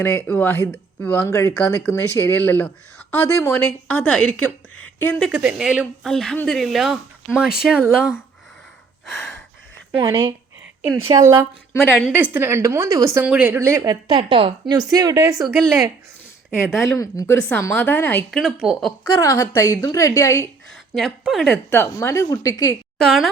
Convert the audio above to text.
അങ്ങനെ വിവാഹം കഴിക്കാൻ നിൽക്കുന്നത് ശരിയല്ലല്ലോ. അതേ മോനെ, അതായിരിക്കും. എന്തൊക്കെ തന്നെയാലും അൽഹംദുലില്ലാ, മാഷാ അല്ലാ. മോനെ ഇൻഷാ അല്ലാ ഉമ്മ 2 ദിവസത്തിന് 2-3 ദിവസം കൂടി അതിനുള്ളിൽ എത്താട്ടോ. നുസി എവിടെ, സുഖല്ലേ? ഏതായാലും എനിക്കൊരു സമാധാനം അയക്കണിപ്പോ, ഒക്കെ റാഹത്തായി, ഇതും റെഡിയായി. ഞാൻ ഇപ്പം അവിടെ എത്താം. ഉമ്മാന്റെ കുട്ടിക്ക് കാണാൻ.